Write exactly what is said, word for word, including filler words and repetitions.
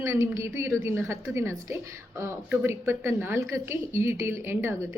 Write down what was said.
ನಿಮಗೆ ಇದು ಇರೋದು ಇನ್ನು ಹತ್ತು ದಿನ ಅಷ್ಟೇ. ಅಕ್ಟೋಬರ್ ಇಪ್ಪತ್ತ ನಾಲ್ಕಕ್ಕೆ ಈ ಡೀಲ್ ಎಂಡ್ ಆಗುತ್ತೆ.